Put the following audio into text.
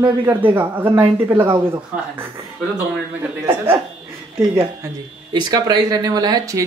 में भी कर देगा अगर 90 पे लगाओगे तो। हाँ जी, वो तो 2 मिनट में कर देगा सर। ठीक है। हाँ जी, इसका प्राइस रहने वाला है 6।